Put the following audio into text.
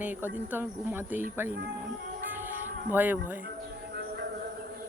এই কদিন তো আমি ঘুমাতেই পারিনি মনে ভয়ে ভয়ে।